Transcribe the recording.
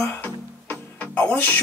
I wanna show.